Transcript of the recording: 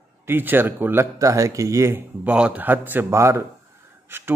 Teacher को लगता है कि ये बहुत हद से बाहर।